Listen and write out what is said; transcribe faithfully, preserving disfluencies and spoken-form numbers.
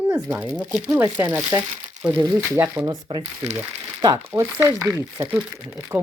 Не знаю, ну купилася я на це, подивлюся, як воно спрацює. Так, оце ж дивіться, тут.